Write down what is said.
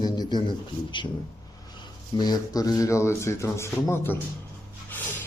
Ніде не включене. Ми як перевіряли цей трансформатор,